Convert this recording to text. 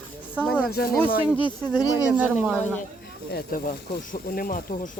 Сало вже немає. 80 гривень нормально. Этого, нема того, що.